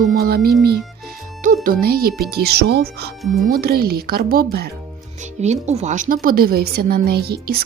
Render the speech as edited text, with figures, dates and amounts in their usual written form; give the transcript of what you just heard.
Думала Мімі. Тут до неї підійшов мудрий лікар Бобер. Він уважно подивився на неї і